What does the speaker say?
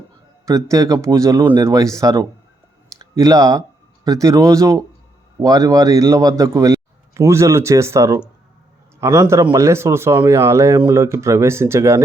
ప్రత్యేక పూజలు నిర్వహిస్తారు. ఇలా ప్రతిరోజు వారి వారి ఇళ్ళ వద్దకు వెళ్ళి పూజలు చేస్తారు. అనంతరం మల్లేశ్వర స్వామి ఆలయంలోకి ప్రవేశించగానే.